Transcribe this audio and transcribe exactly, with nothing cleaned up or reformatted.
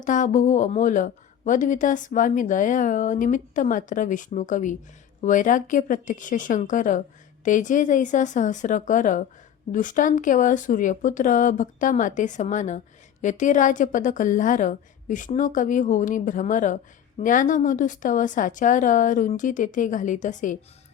बहु अमोल वदविता स्वामी दयाळ निमित्त मात्र विष्णुकवी. वैराग्य प्रत्यक्ष शंकर तेजे जैसा सहस्र कर. दृष्टांत केवळ सूर्यपुत्र भक्ता माते समान. यतिराजपद कल्हार विष्णुकवी होऊनी भ्रमर. ज्ञानमधुस्तव साचार रुंजी तेथे घालीतसे.